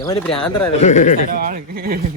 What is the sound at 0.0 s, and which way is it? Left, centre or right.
Speech, centre.